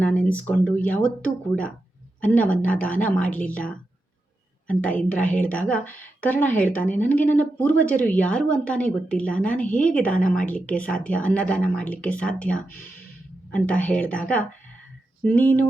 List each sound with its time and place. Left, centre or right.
0.0 s a woman's voice: centre
10.2 s a woman's voice: left
10.4 s a woman's voice: centre